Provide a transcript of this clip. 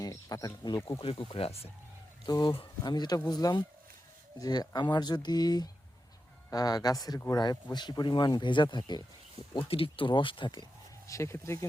পাতাগুলো কুকড়ে কুকড়ে আছে। তো আমি যেটা বুঝলাম যে আমার যদি গাছের গোড়ায় বেশি পরিমাণ ভেজা থাকে, অতিরিক্ত রস থাকে, সেক্ষেত্রে।